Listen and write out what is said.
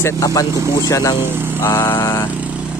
Set upan ko po siya ng